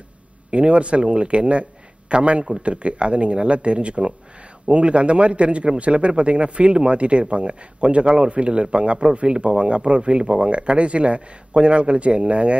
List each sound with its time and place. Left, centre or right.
0.5 s a man's voice: right